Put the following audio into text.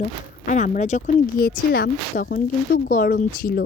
আর আমরা যখন গিয়েছিলাম তখন কিন্তু গরম ছিল।